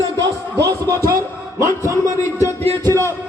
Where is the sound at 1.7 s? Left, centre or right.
Left.